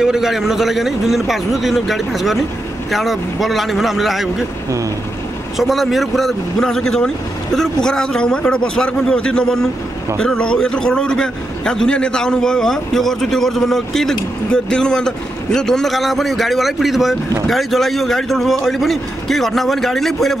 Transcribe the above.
एउटा गाडी हामीले नचलाइकन जुन दिन पास हुन्छ त्यो दिन गाडी पास गर्ने, त्यहाँबाट बल्ल लाने भनेर हामीले राखेको कि। सबभन्दा मेरो कुरा गुनासो के छ भने यत्रो पोखरा जस्तो ठाउँमा एउटा बस पार्क पनि व्यवस्थित नबन्नु, हेर्नु यत्रो करोडौँ रुपियाँ यहाँ दुनियाँ नेता आउनुभयो, यो गर्छु त्यो गर्छु भन्नु केही त देख्नु भयो भने त हिजो द्वन्द्वकालमा पनि गाडीवालै पीडित भयो, गाडी जलाइयो, गाडी चलाउनु भयो, अहिले पनि केही घटना भयो भने गाडी नै पहिला।